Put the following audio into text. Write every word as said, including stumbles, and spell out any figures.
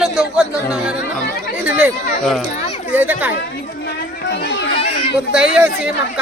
దువ్వుకొని ఇది లేదు. ఇదైతే కాయ. కొంత దయచేసి మాకు.